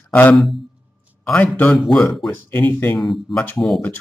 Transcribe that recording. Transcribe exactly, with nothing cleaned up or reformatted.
Um, I don't work with anything much more between